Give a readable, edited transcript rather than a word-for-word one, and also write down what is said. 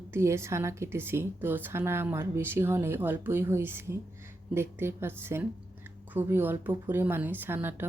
দিয়ে ছানা কেটেছি, তো ছানা আমার বেশি হয়নি, অল্পই হয়েছে। দেখতে পাচ্ছেন খুবই অল্প পরিমাণে ছানাটা।